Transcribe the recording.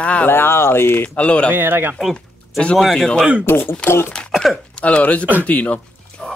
Le ali. Allora, Bene, raga. Sono buone anche quelle. Allora, resocontino.